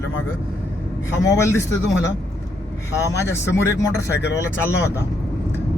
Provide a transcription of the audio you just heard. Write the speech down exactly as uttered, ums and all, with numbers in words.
मागं हा मोबाईल दिसतोय तुम्हाला. हा माझ्या समोर एक मोटरसायकलवाला चालला होता.